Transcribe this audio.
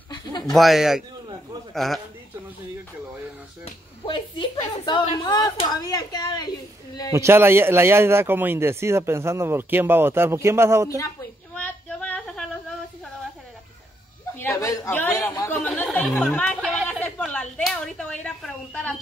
Vaya. Digo una cosa que han dicho, no significa que lo vayan a hacer. Pues sí, pero de todos modos todavía queda la Mucha la ya está como indecisa pensando por quién va a votar. ¿Por quién vas a votar? Mira, pues. Yo voy a cerrar los ojos y solo voy a hacer el lapicero. Mira, pues, yo como no estoy informada qué van a hacer por la aldea, ahorita voy a ir a preguntar a